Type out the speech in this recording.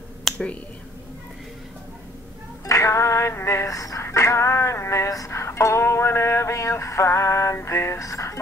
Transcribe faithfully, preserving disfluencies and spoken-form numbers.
Three. Kindness, kindness, oh, whenever you find this.